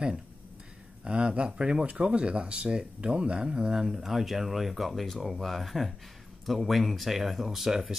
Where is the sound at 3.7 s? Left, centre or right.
Centre.